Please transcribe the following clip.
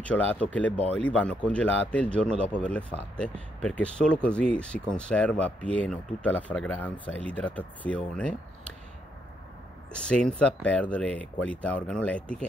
Cioccolato che le boilie vanno congelate il giorno dopo averle fatte, perché solo così si conserva a pieno tutta la fragranza e l'idratazione senza perdere qualità organolettiche.